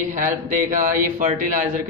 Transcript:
Help देगा, ये fertiliser.